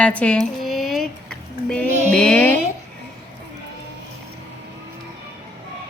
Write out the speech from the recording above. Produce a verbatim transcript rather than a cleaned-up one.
છે? એક, બે. બે.